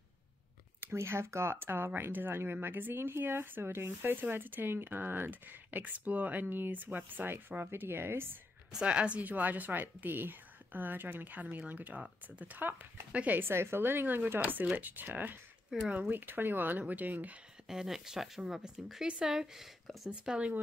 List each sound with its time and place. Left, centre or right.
0.9 s speech: right
8.7 s a woman's voice: centre
13.4 s speech: right
15.7 s speech: centre
16.1 s speech: right
17.6 s speech: centre
20.1 s a woman's voice: centre